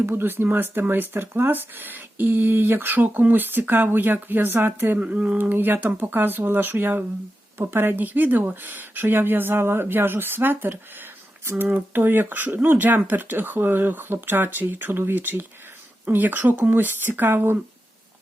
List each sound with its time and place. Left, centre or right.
0.0 s speech: right